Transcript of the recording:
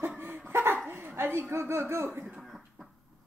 Vas-y, go, go, go.